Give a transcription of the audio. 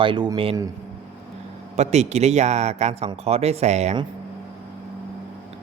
ลูเมน ปฏิกิริยาการสังเคราะห์ด้วยแสง